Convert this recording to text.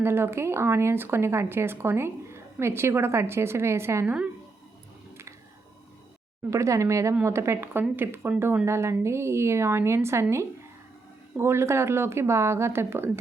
అందులోకి ఆనియన్స్ కొన్ని కట్ చేసుకొని మిర్చి కూడా కట్ చేసి వేసాను. ఇప్పుడు దాని మీద మూత పెట్టుకొని తిప్పుకుంటూ ఉండాలండి. ఈ ఆనియన్స్ అన్నీ గోల్డ్ కలర్లోకి బాగా.